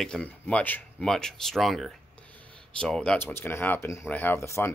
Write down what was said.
Make them much, much stronger. So that's what's going to happen when I have the fun.